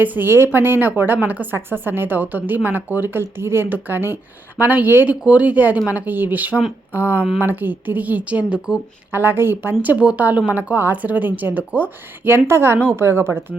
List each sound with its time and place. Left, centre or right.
0.0 s speech: right
9.1 s a woman's voice: right
10.0 s speech: centre; by 13.4 s right